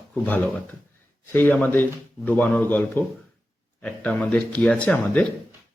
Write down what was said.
খুব ভালো কথা। সেই আমাদের ডোবানোর গল্প একটা আমাদের কি আছে, আমাদের।